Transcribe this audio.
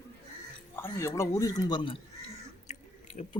பாருங்க எவ்வளோ ஊறி இருக்குன்னு பாருங்க. எப்படி.